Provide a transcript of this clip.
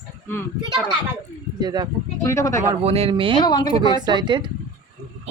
যে দেখো, আমার বোনের মেয়ে খুব এক্সাইটেড।